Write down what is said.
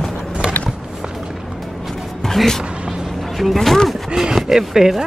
Venga ya. Espera.